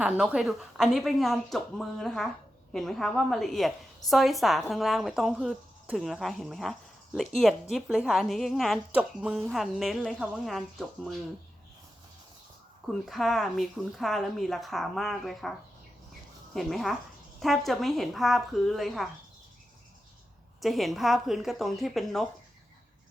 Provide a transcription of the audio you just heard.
นกให้ดู อันนี้เป็นงานจกมือนะคะ เห็นไหมคะว่ามันละเอียดสร้อยสาข้างล่างไม่ต้องพูดถึงนะคะ เห็นไหมคะ ละเอียดยิบเลยค่ะ อันนี้งานจกมือค่ะ เน้นเลยค่ะว่างานจกมือ คุณค่ามีคุณค่าและมีราคามากเลยค่ะ เห็นไหมคะ แทบจะไม่เห็นผ้าพื้นเลยค่ะ จะเห็นผ้าพื้นก็ตรงที่เป็นนก